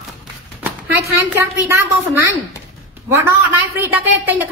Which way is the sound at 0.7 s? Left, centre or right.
Centre.